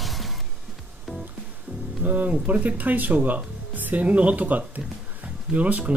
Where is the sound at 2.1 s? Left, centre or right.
Right.